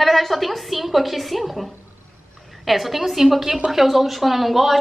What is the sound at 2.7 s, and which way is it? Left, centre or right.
Speech, centre.